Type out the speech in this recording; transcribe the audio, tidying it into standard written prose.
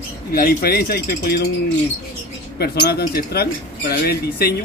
La diferencia, y estoy poniendo un personaje ancestral para ver el diseño.